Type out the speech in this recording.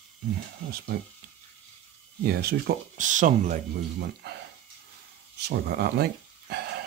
That's about, yeah, so he's got some leg movement. Sorry about that, mate.